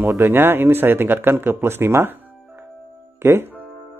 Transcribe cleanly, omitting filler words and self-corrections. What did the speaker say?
Modenya ini saya tingkatkan ke plus 5. Oke.